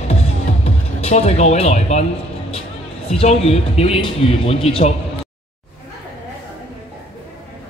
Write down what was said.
多謝各位來賓，時裝表演圓滿結束。